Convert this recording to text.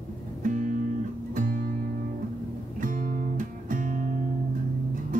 (no speech)